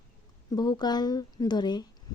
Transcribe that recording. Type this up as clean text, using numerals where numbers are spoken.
বহুকাল ধরে।